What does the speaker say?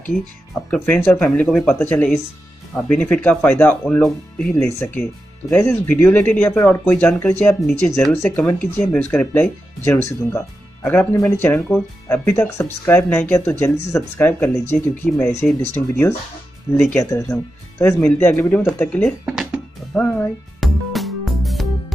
कि आपके फ्रेंड्स और फैमिली को भी पता चले, इस बेनिफिट का फ़ायदा उन लोग भी ले सके। तो गाइस इस वीडियो रिलेटेड या फिर और कोई जानकारी चाहिए आप नीचे ज़रूर से कमेंट कीजिए, मैं उसका रिप्लाई ज़रूर से दूंगा। अगर आपने मेरे चैनल को अभी तक सब्सक्राइब नहीं किया तो जल्दी से सब्सक्राइब कर लीजिए, क्योंकि मैं ऐसे ही इंटरेस्टिंग वीडियोस लेके आता रहता हूँ। तो गाइस मिलते हैं अगले वीडियो में, तब तक के लिए बाय।